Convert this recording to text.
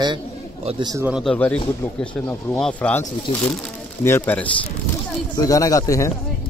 है और this is one of the very good location of Rouen, France, which is in near Paris. तो गाना गाते हैं।